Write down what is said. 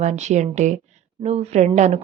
వంశీ అంటే. నువ్వు ఫ్రెండ్.